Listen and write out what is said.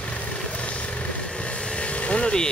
오늘이.